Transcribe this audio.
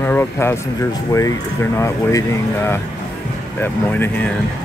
Railroad passengers wait if they're not waiting at Moynihan.